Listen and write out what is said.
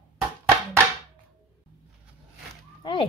Ai.